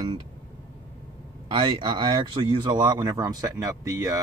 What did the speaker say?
I actually use it a lot whenever I'm setting up the